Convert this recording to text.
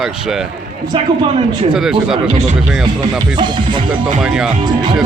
Także W Zakopanem czy serdecznie zapraszam do obejrzenia strony na Facebooku Koncertomania.